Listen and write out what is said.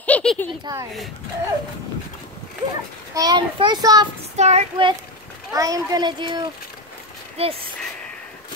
Atari. And first off, to start with, I am gonna do this.